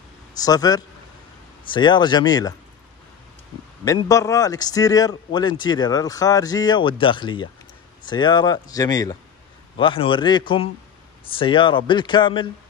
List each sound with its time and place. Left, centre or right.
0.4 s a man's voice: centre
3.8 s a man's voice: centre